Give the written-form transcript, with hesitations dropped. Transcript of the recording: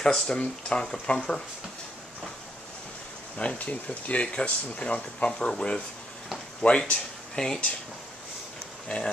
Custom Tonka pumper. 1958 custom Tonka pumper with white paint and